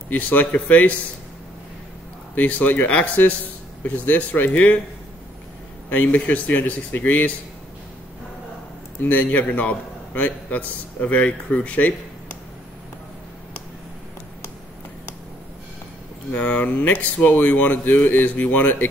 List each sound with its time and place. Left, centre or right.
0.1 s a man's voice: left
2.3 s a man's voice: left
2.9 s a man's voice: left
5.9 s a man's voice: left
9.0 s a man's voice: left
16.3 s a man's voice: left